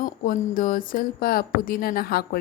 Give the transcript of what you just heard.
ಒಂದು ಸ್ವಲ್ಪ ಪುದೀನನ ಹಾಕೊಳ್ಳಿ.